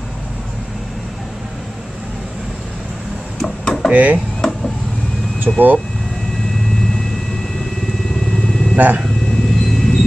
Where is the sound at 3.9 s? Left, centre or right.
Right.